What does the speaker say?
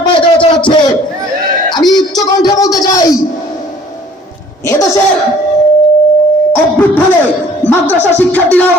পায়তারা চালাচ্ছে। আমি উচ্চ কণ্ঠে বলতে চাই, এদেশের অভ্যুত্থানে মাদ্রাসা শিক্ষার্থীরা।